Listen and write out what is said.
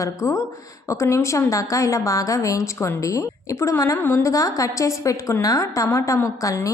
వరకు ఒక నిమిషం దాకా ఇలా బాగా వేయించుకోండి. ఇప్పుడు మనం ముందుగా కట్ చేసి పెట్టుకున్న టమాటా ముక్కల్ని.